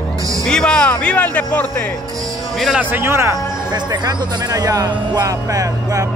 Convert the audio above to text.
¡Viva, viva el deporte! Mira la señora festejando también allá. Guapa, guapa.